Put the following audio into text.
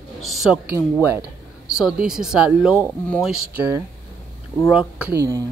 Soaking wet. So this is a low moisture rug cleaning.